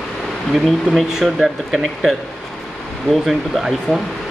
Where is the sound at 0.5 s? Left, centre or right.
Centre.